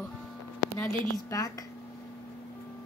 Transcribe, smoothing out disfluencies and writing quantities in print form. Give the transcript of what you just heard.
Now that he's back.